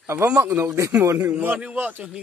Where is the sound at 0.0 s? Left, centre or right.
Right.